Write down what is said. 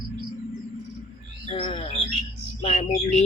มามุมนี้